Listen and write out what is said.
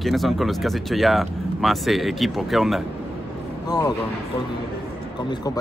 ¿Quiénes son con los que has hecho ya más equipo? ¿Qué onda? No, con mis compañeros.